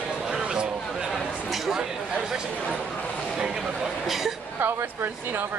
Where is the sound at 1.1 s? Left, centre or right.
Centre.